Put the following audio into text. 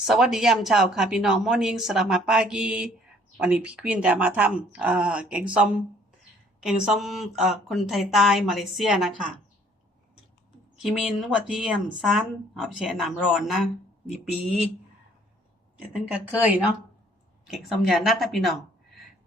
สวัสดียามเช้าค่ะพี่น้อง Morning selamat pagi วันนี้พี่ควีนจะมาทำแกงส้ม แกงส้มคนไทยใต้มาเลเซียนะคะ ขี้มินหัวเทียมสั้นเอาไปแช่น้ำร้อนนะดีปี แต่ตั้งก็เคยเนาะ แกงส้มยานัดนะพี่น้อง